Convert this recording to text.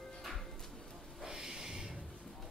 (no speech)